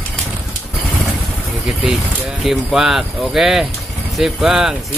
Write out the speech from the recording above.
Gigi 3, gigi 4. Oke, sip Bang.